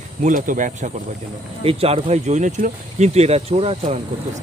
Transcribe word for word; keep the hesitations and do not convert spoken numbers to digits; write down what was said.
মূলত ব্যবসা করবার জন্য। এই চার ভাই জৈন ছিল, কিন্তু এরা চোরা চালান করতো।